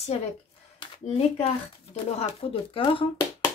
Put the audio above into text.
Avec les cartes de l'oracle de cœur.